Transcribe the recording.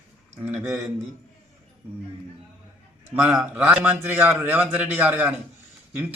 ఈయన పేరేంది, మన రాజమంత్రి గారు రేవంత్ రెడ్డి గారు కానీ.